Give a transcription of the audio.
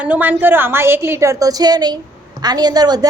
અનુમાન કરો, આમાં 1 લીટર તો છે નહીં, આની અંદર વધારે.